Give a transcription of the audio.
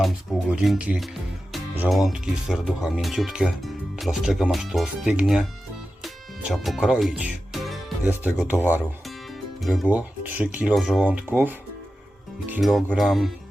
Z pół godzinki żołądki, serducha mięciutkie. Teraz czekam, aż to ostygnie. Trzeba pokroić. Jest tego towaru. Ile było? 3 kilo żołądków i kilogram.